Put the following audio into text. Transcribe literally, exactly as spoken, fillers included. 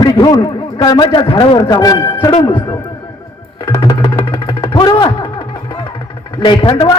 घेऊन कळमाच्या झाडावर जाऊन चढून बसतो. पूर्व लय थंडवा.